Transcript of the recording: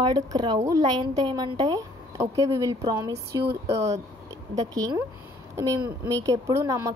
క్రౌ లయన్తో ఏమంటే, okay, we will promise you the king, మేము మీకు ఎప్పుడు నమ్మకం.